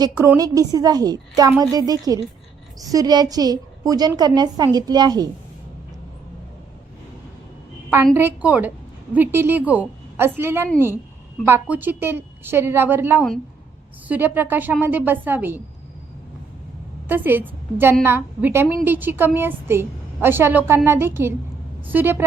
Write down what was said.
जे chronic disease आहे त्यामध्ये देखील सूर्याचे पूजन करण्यास सांगितले आहे. पांढरे कोड, व्हिटिलिगो असलेल्यांनी बाकुची तेल शरीरावर लावून सूर्यप्रकाशामध्ये बसावे. तसेच ज्यांना व्हिटॅमिन डीची कमी असते अशा लोकांना देखील.